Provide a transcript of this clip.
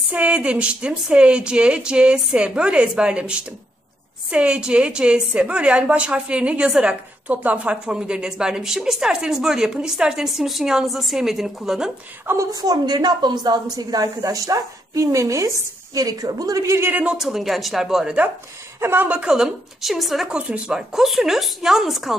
S demiştim. S, C, C, S. Böyle ezberlemiştim. S, C, C, S. Böyle yani baş harflerini yazarak toplam fark formüllerini ezberlemiştim. İsterseniz böyle yapın. İsterseniz sinüsün yalnızlığı sevmediğini kullanın. Ama bu formülleri ne yapmamız lazım sevgili arkadaşlar? Bilmemiz gerekiyor. Bunları bir yere not alın gençler bu arada. Hemen bakalım. Şimdi sırada kosinüs var. Kosinüs yalnız kalmış.